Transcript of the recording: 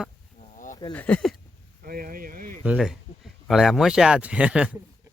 લે, વળે આ મોશા છે.